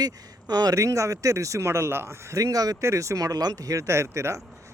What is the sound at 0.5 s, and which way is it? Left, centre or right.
Speech, right.